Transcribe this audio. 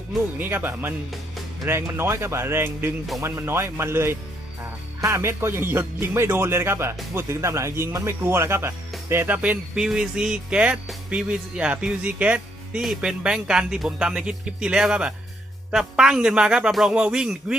ลูกอย่างนี้ครับมันแรงมันน้อยครับแรงดึงของมันมันน้อยมันเลย5 เมตรก็ยังหยุดยิงไม่โดนเลยนะครับพูดถึงตามหลังยิงมันไม่กลัวหรอกครับแต่ถ้าเป็น PVC แก๊ส PVC แก๊สที่เป็น blank gun ที่ผมทำในคลิปที่แล้วครับถ้าปั้งขึ้นมาครับรับรองว่าวิ่ง